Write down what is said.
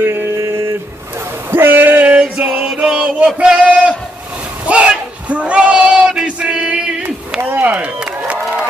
Braves on the warpath, fight for ROTC. All right.